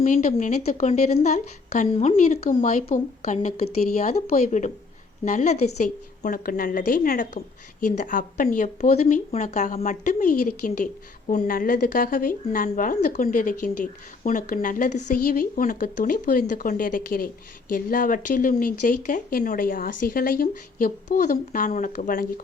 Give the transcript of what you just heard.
மீண்டும் நினைத்து கொண்டிருந்தால் கண்முன் இருக்கும் வாய்ப்பும் கண்ணுக்கு தெரியாது போய்விடும். நல்லதை செய், உனக்கு நல்லதே நடக்கும். இந்த அப்பன் எப்போதுமே உனக்காக மட்டுமே இருக்கின்றேன். உன் நல்லதுக்காகவே நான் வாழ்ந்து கொண்டிருக்கின்றேன். உனக்கு நல்லது செய்யவே உனக்கு துணை புரிந்து கொண்டிருக்கிறேன். எல்லாவற்றிலும் நீ ஜெயிக்க என்னுடைய ஆசைகளையும் எப்போதும் நான் உனக்கு வழங்கி.